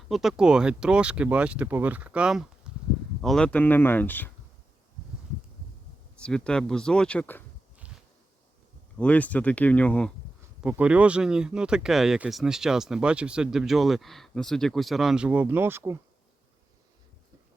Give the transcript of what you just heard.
Ну такого геть трошки, бачите, по верхкам, але тим не менш. Цвіте бузочок. Листя такі в нього покорьожені. Ну таке якесь нещасне. Бачив, сьогодні бджоли несуть якусь оранжеву обножку.